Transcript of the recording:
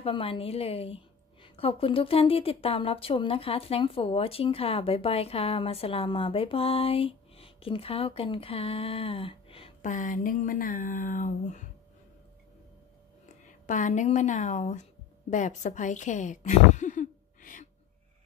ประมาณนี้เลย ขอบคุณทุกท่านที่ติดตามรับชมนะคะ Thanks for watching ค่ะ บ๊ายบายค่ะ มาสลามา บ๊ายบาย กินข้าวกันค่ะ ปลานึ่งมะนาว ปลานึ่งมะนาว แบบสะใภ้แขก